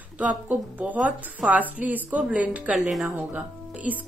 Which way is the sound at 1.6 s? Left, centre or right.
Right.